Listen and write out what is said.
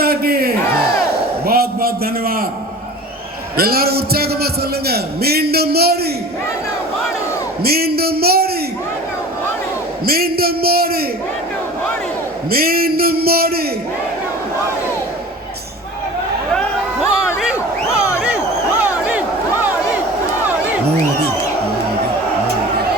की बहुत बहुत धन्यवाद। எல்லாரும் உற்சாகமா சொல்லுங்க, மீண்டும் மோடி, மீண்டும் மோடி, மீண்டும் மோடி, மீண்டும் Modi. Modi, Modi, Modi, Modi, Modi. Modi.